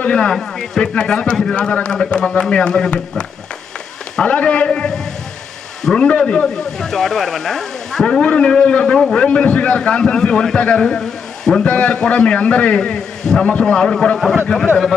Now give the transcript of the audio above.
రోజున పెట్టిన ఘనత శ్రీ రాధారంగ మిత్రమండలం మీ అందరికీ చెప్తా. అలాగే రెండోది కొవ్వూరు నియోజకవర్గం హోమ్ మినిస్టర్ గారు కాన్స్టిట్యున్సీ వనితా గారు కూడా మీ అందరి సమక్షంలో ఆవిడ కూడా కృతజ్ఞత తెలపాలి.